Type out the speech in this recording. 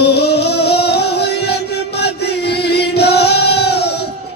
Madina.